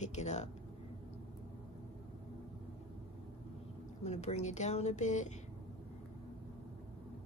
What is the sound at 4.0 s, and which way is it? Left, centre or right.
A woman's voice, centre.